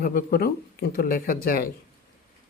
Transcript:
এভাবে করেও কিন্তু লেখা যায়।